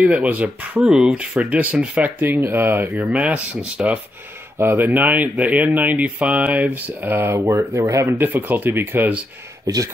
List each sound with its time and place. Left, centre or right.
0.0 s speech: centre
2.9 s speech: centre
4.6 s speech: right
8.2 s speech: right
9.7 s speech: right